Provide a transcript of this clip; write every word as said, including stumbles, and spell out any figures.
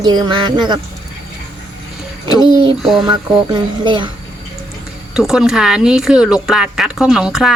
เยอะมากนะครับ อันนี้โปมากอกหนึ่งแล้ว ทุกคนคะนี่คือลูกปลากัดของหนองครา